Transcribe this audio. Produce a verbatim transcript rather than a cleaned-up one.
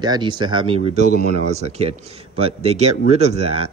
Dad used to have me rebuild them when I was a kid, but they get rid of that.